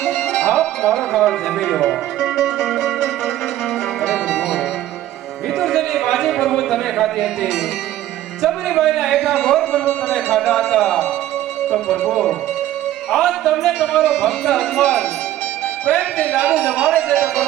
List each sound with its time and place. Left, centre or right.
0.4 s music: centre
0.8 s speech: centre
4.0 s music: centre
5.5 s a sound: centre
7.2 s a man's voice: centre
11.9 s a man's voice: centre
16.3 s speech: right
16.6 s speech: centre